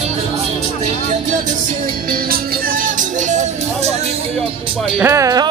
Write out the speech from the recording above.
É,